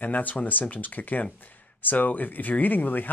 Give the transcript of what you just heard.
And that's when the symptoms kick in. So if you're eating really